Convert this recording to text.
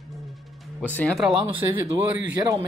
Você entra lá no servidor e geralmente